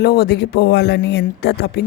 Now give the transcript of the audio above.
ఒదిగిపోవాలని ఎంత.